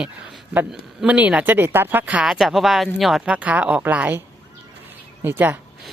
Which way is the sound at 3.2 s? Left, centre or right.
Centre.